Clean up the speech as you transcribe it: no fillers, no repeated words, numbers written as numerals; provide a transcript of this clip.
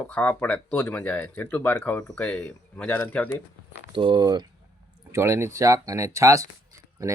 ખાવા પડે તો જ મજા આવે. જેટલું બહાર ખાવ એટલું કંઈ મજા નથી આવતી. તો ચોળીની શાક અને છાશ. અને.